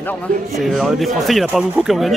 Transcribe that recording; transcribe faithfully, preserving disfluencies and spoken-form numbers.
Énorme, hein. C'est, euh, des Français, il n'y en a pas beaucoup qui ont gagné.